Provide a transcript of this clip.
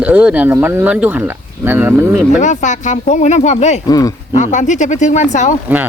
เออนั่นน่ะมันอยู่หั่นล่ะนั่นน่ะมันมีมัน แต่ว่าฝากคำโค้งไว้น้ำพร้อมเลย อืม เอาก่อนที่จะไปถึงวันเสาร์